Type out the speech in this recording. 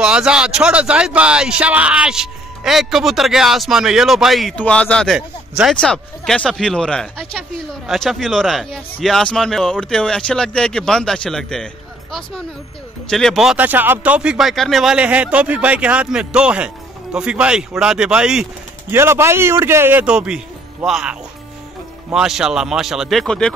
आजाद छोड़ो जाहिद भाई, शाबाश। एक कबूतर गया आसमान में। ये लो भाई, तू आजाद है। जाहिद साहब, कैसा फील हो रहा है? अच्छा फील हो रहा है। अच्छा फील हो रहा है। Yes. ये आसमान में उड़ते हुए अच्छे लगते हैं कि बंद अच्छे लगते हैं? आसमान में उड़ते हुए। चलिए बहुत अच्छा। अब तौफीक भाई करने वाले हैं। तौफीक भाई के हाथ में दो हैं। तौफीक भाई उड़ा दे भाई। ये लो भाई, उड़ गए ये दो भी। वाह माशाल्लाह माशाल्लाह। देखो देखो।